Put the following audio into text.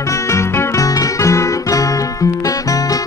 (no speech)